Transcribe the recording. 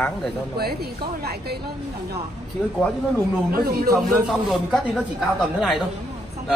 Để cho nó. Quế thì có loại cây nó nhỏ nhỏ. Chị ơi có chứ, nó lùm lùm, nó chỉ trồng lên xong rồi mình cắt đi nó chỉ cao tầm thế này thôi.